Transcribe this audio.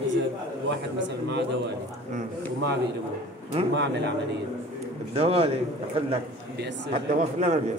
إذا الواحد مثلا معه دوالي وما عم يقلبه وما عمل عملية، الدوالي أقول لك بيأثر؟ حتى لا ما بيأثر.